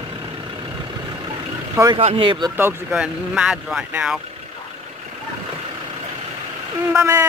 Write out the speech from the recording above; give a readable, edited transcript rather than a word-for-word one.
Probably can't hear, but the dogs are going mad right now. Mummy!